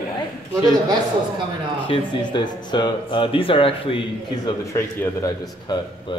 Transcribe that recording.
Look at the vessels coming off. Kids these days. So these are actually pieces of the trachea that I just cut, but.